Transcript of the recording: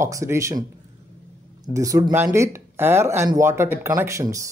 oxidation. This would mandate air and water connections.